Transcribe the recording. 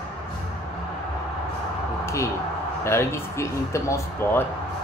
Okey, dari segi in term of sport.